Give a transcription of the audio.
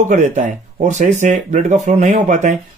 कर देता है और सही से ब्लड का फ्लो नहीं हो पाता है।